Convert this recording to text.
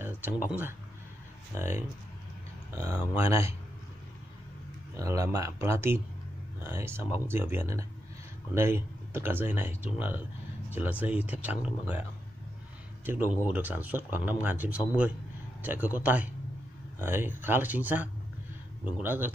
Trắng bóng ra. Đấy. Ngoài này là mạ platin. Đấy, sáng bóng rìa viền đây này. Còn đây tất cả dây này chúng là chỉ là dây thép trắng thôi mọi người ạ. Chiếc đồng hồ được sản xuất khoảng năm 1960, chạy cơ có tay. Đấy, khá là chính xác. Mình cũng đã.